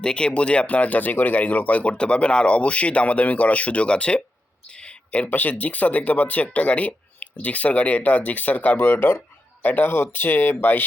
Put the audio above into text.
দেখে বুঝে আপনারা যাচাই করে গাড়িগুলো ক্রয় করতে পারবেন। আর অবশ্যই দামাদামি করার সুযোগ আছে। এর পাশে জিক্সার দেখতে পাচ্ছি একটা গাড়ি, জিক্সার গাড়ি, এটা জিক্সার কার্বোরেটর। এটা হচ্ছে 22।